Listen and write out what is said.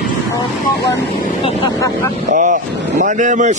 Oh, Scotland. My name is